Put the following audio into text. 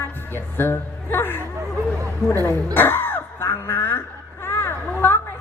Yes sir. พูดอะไร ฟังนะ ค่ะ มึงร้องเลย